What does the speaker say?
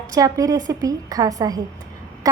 आजची आपली रेसिपी खास आहे.